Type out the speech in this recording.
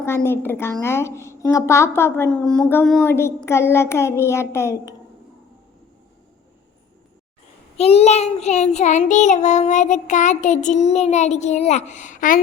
உட்காந்துட்டு இருக்காங்க. எங்கள் பாப்பா பாருங்க, முகமூடி கள்ளக்கறியாட்டம் இருக்கு. இல்லைங்க ஃப்ரெண்ட்ஸ், வண்டியில் போகும்போது காற்று ஜில்லுன்னு அடிக்கும்ல.